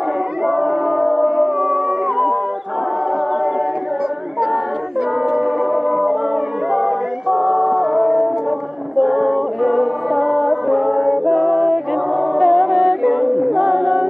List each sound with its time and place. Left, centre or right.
0.5 s a sound: centre
1.2 s music: right
5.2 s a sound: right
6.7 s a capella: centre
8.9 s music: centre
13.4 s music: centre